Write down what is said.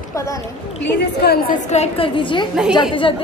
पता नहीं। प्लीज इसको अनसब्सक्राइब कर दीजिए। नहीं। जाते जाते।